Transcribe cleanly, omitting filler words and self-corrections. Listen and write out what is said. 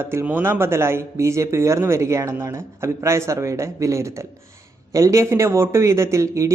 മൂന്നാം ബദലായി BJP ഉയർന്നു വരികയാണെന്നാണ് അഭിപ്രായ സർവേയുടെ വിലയിരുത്തൽ. LDFന്റെ വോട്ട് വിഹിതത്തിൽ.